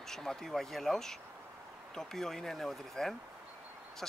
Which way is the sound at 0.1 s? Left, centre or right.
Centre.